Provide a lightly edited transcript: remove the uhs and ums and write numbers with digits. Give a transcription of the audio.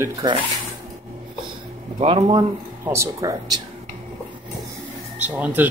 Did crack. The bottom one also cracked. So on to the